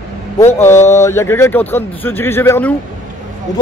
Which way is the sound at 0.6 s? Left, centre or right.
Centre.